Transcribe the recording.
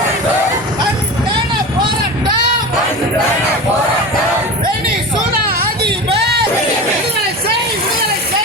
கண்டன போராட்டம். வெனிசுலா அதிபர் விடுதலை செய், விடுதலை செய்.